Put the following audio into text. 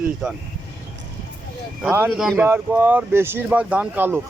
ধান ধান এবার কর বেশিরভাগ ধান কালো।